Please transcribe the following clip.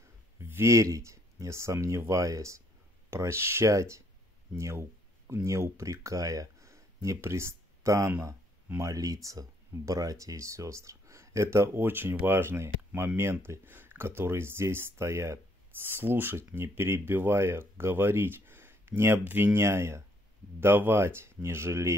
Верить, не сомневаясь, прощать, не упрекая, непрестанно молиться, братья и сестры. Это очень важные моменты, которые здесь стоят. Слушать, не перебивая, говорить, не обвиняя, давать, не жалея.